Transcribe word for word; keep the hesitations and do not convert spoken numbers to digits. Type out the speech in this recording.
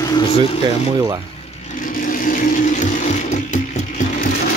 Жидкое мыло.